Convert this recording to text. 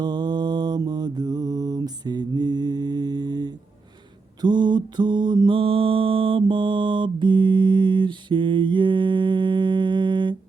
Bulamadım seni. Tutunama bir şeye.